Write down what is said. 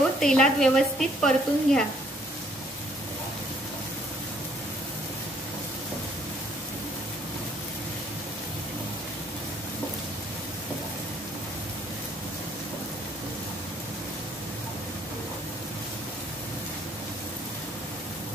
तेलात व्यवस्थित परतून घ्या.